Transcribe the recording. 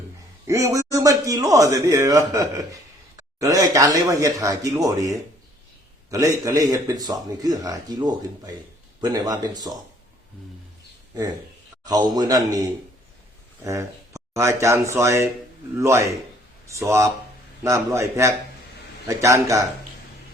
เออมันกิโลสินี่ ก็เลยอาจารย์เลยว่าเฮ็ด5 กิโลดิ ก็เลยเฮ็ดเป็นสอบนี่คือ5 กิโลขึ้นไป เพิ่นให้ว่าเป็นสอบ เออเขามื้อนั้นนี่ พระอาจารย์ซอย100สอบน้ำ100แพ็ค อาจารย์ก็